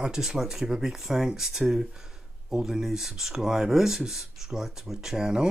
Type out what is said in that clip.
I'd just like to give a big thanks to all the new subscribers who subscribe to my channel.